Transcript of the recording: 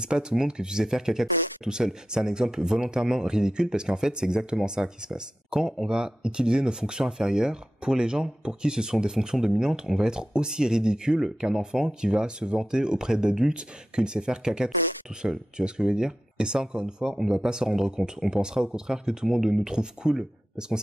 Pas à tout le monde que tu sais faire caca tout seul. C'est un exemple volontairement ridicule parce qu'en fait, c'est exactement ça qui se passe. Quand on va utiliser nos fonctions inférieures, pour les gens pour qui ce sont des fonctions dominantes, on va être aussi ridicule qu'un enfant qui va se vanter auprès d'adultes qu'il sait faire caca tout seul. Tu vois ce que je veux dire? Et ça, encore une fois, on ne va pas se rendre compte. On pensera au contraire que tout le monde nous trouve cool parce qu'on